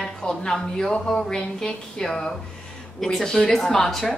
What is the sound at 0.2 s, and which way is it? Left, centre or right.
A woman's voice, centre.